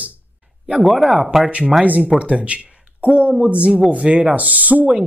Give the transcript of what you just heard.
E agora a parte mais importante: como desenvolver a sua